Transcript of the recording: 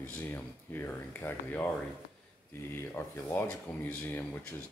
Museum here in Cagliari, the archaeological museum, which is